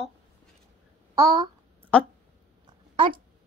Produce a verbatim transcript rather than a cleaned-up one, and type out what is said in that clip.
어. 엇. 엇.